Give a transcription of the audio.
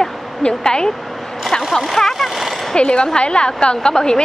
những cái sản phẩm khác á, thì Liễu cảm thấy là cần có bảo hiểm.